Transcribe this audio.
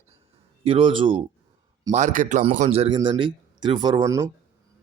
ఈరోజు మార్కెట్లో అమ్మకం జరిగిందండి. 341.